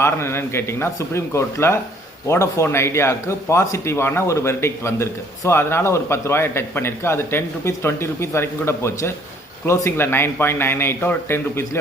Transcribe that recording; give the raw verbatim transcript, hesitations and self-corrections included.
காரணம் என்னன்னு கேட்டிங்கன்னா, சுப்ரீம் கோர்ட்டில் வோடஃபோன் ஐடியாவுக்கு பாசிட்டிவான ஒரு வெர்டிக்ட் வந்திருக்கு. ஸோ அதனால் ஒரு பத்து ரூபாயை டச் பண்ணியிருக்கு. அது ten rupees, twenty rupees வரைக்கும் கூட போச்சு. க்ளோசிங்கில் nine point nine எயிட்டோ ten ருபீஸ்லேயோ.